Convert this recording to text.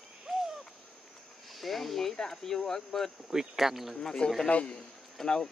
ទេនិយាយដាក់ពីយូឲ្យបឺត គួយកាន់ មកគូទៅនៅ។